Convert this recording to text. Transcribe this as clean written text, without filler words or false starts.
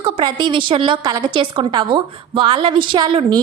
ప్రతి విషయంలో కలగ చేసుకుంటావు? వాళ్ళ విషయాలు.